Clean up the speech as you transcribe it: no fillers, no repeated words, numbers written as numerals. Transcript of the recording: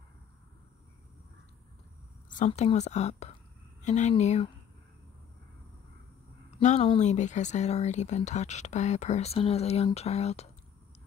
Something was up, and I knew. Not only because I had already been touched by a person as a young child.